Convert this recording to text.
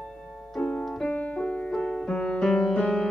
(no speech)